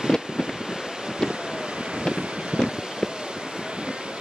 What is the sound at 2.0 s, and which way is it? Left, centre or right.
Wind, centre.